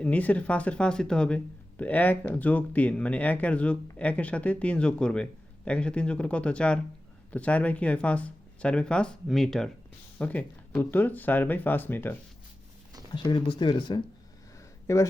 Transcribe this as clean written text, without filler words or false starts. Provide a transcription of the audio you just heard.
নিচের পাঁচের পাঁচ দিতে হবে। তো 1 যোগ 3 মানে একের যোগ একের সাথে 3 যোগ করবে, একের সাথে 3 যোগ করলে কত? 4। তো 4 বাই কী হয়? 5, 4 by 5 metre. ওকে, তো উত্তর 4 বাই 5 মিটার। আশা করি বুঝতে পেরেছে। এবার।